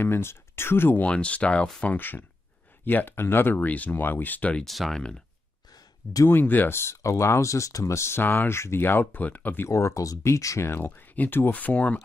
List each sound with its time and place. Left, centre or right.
0.0 s speech: left
1.0 s speech: left
2.0 s speech: left
3.6 s speech: left
4.6 s speech: centre
6.4 s speech: left
6.7 s speech: left
8.2 s speech: left
8.5 s speech: left
8.8 s speech: left
9.7 s speech: left
10.6 s speech: left
11.5 s speech: left